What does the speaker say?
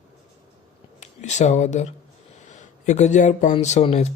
Visavadar 1500 ને.